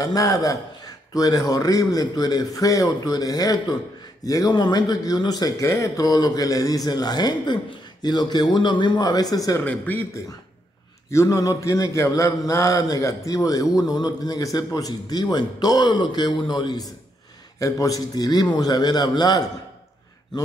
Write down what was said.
Nada, tú eres horrible, tú eres feo, tú eres esto. Llega un momento en que uno se cree todo lo que le dicen la gente y lo que uno mismo a veces se repite. Y uno no tiene que hablar nada negativo de uno, uno tiene que ser positivo en todo lo que uno dice. El positivismo, saber hablar. No.